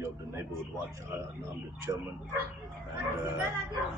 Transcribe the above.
Of the Neighborhood Watch. I'm the chairman, and.